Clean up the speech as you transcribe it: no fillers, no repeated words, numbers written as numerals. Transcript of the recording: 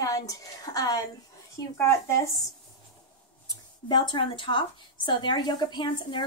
And you've got this belt around the top. So they are yoga pants, and they're